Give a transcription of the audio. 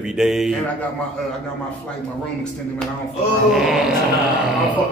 Every day. And I got my flight, my room extended, man. I don't fuck around.